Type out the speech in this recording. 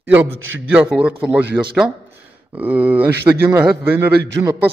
i ɣ-d-tceggiɛ tewriqt n la JSK. Annect-agi ahat d ayen ara yeǧǧen aṭas.